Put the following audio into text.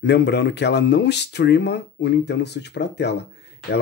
Lembrando que ela não streama o Nintendo Switch para tela.